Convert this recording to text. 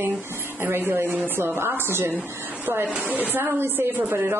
And regulating the flow of oxygen. But it's not only safer, but it